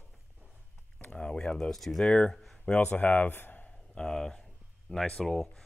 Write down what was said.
We have those two there. We also have a nice little